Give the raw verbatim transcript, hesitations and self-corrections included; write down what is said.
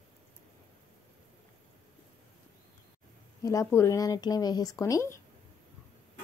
ఇలా పూరీలన్నింటినీ వేసేసుకొని.